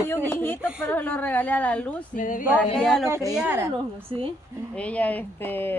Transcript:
Dio un hijito, pero se lo regalé a la Lucy para que ella lo criara. Sí. Ella,